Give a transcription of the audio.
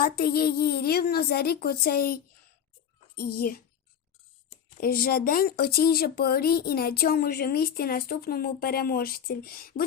Її рівно за рік у цей же день, о цій же порі і на цьому ж місці наступному переможцеві. Будь